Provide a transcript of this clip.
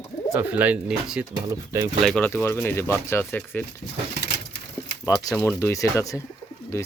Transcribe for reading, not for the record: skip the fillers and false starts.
হ্যাঁ, ফ্লাই নিশ্চিত ভালো টাইম ফ্লাই করাতে পারবেন। এই যে বাচ্চা আছে এক সেট, বাচ্চা মোট 2 সেট আছে, 2।